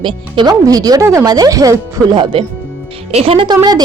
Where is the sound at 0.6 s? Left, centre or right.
Right.